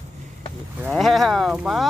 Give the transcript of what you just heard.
อีกแล้วมา